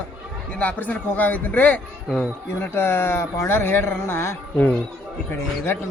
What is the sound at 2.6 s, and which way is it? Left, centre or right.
A man's voice, left.